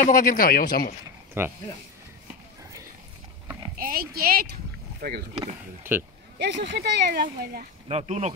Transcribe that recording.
Tampoco aquí el caballo, vamos. Trae. ¡Ey, quieto! Trae que le sujeto. Sí. Yo sujeto ya la cuerda. No, tú no.